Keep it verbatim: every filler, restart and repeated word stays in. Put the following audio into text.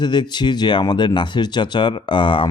দেখছি যে আমাদের নাসির চাচার।